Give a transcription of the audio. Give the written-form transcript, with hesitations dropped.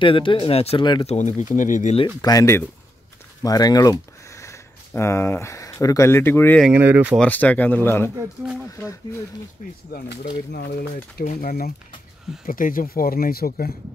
ചെയ്തിട്ട് നാച്ചുറലായിട്ട് തോന്നിപ്പിക്കുന്ന രീതിയിൽ പ്ലാൻ ചെയ്തു. മരങ്ങളും ഒരു കല്ലിട്ടിക്കുഴിയെ എങ്ങനെ ഒരു ഫോറസ്റ്റ് ആക്കാന്നുള്ളതാണ്. ഏറ്റവും അട്രാക്റ്റീവ് ആയിട്ടുള്ള സ്പേസ് ഇതാണ്. ഇവിടെ വരുന്ന ആളുകൾ ഏറ്റവും, കാരണം പ്രത്യേകിച്ചും ഫോറിനേഴ്സൊക്കെ.